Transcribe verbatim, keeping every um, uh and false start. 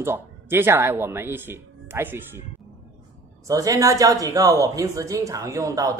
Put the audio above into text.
作。接下来我们一起来学习。首先呢，教几个我平时经常用到的。